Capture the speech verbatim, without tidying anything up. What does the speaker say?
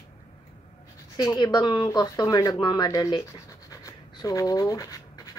Kasi yung ibang customer nagmamadali. So,